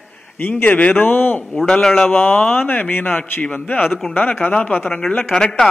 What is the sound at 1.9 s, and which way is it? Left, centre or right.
A man's voice, left.